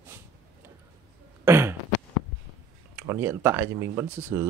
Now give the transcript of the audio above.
Còn hiện tại thì mình vẫn sử